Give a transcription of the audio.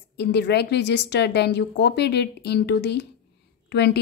in the reg register, then you copied it into the 20.